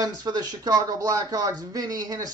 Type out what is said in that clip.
For the Chicago Blackhawks, Vinny Hinnant.